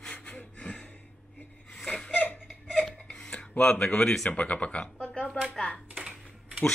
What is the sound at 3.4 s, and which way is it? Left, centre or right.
Speech, left.